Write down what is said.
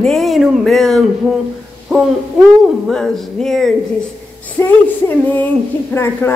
Branco com uvas verdes sem semente para.